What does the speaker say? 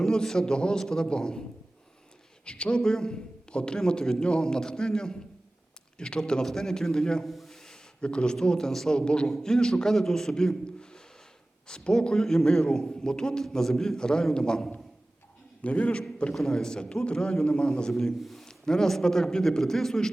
Звернутися до Господа Бога, щоб отримати від Нього натхнення, і щоб те натхнення, яке Він дає, використовувати на славу Божу і не шукати тут собі спокою і миру, бо тут на землі раю нема. Не віриш? Переконайся, тут раю нема на землі. Не раз тебе так біди притиснуть.